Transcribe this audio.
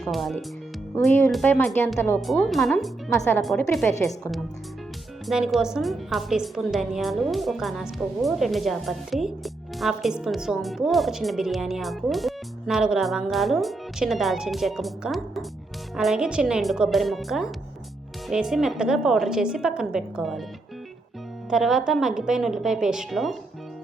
కోవాలి. ఈ ఉల్లిపాయ మగ్గేంతలోపు మనం మసాలా పొడి ప్రిపేర్ చేసుకుందాం. దానికోసం half tea spoon ధనియాలు, ఒక అనాస పువ్వు, 2 జాపత్రి, half tea spoon సోంపు, ఒక చిన్న బిర్యానీ ఆకు, 4 లవంగాలు, చిన్న దాల్చిన చెక్క ముక్క, అలాగే చిన్న ఎండు కొబ్బరి ముక్క వేసి మెత్తగా పౌడర్ చేసి పక్కన పెట్టుకోవాలి. తర్వాత మగ్గిపోయిన ఉల్లిపాయ పేస్ట్లో